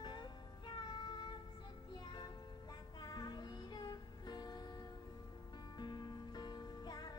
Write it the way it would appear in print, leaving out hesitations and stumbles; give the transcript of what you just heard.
Setiap langkah hidupku.